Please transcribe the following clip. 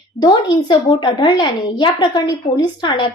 2 inch boat आढळल्याने या प्रकरणी police ठाण्यात.